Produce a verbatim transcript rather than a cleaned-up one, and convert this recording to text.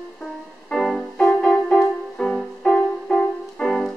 (no speech)